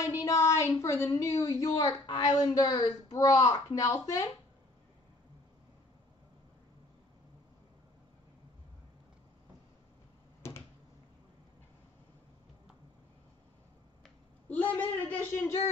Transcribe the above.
99 for the New York Islanders, Brock Nelson. Limited edition jersey.